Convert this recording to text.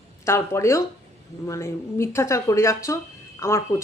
তারপরেও মানে মিথ্যাচার করে যাচ্ছ। আমার।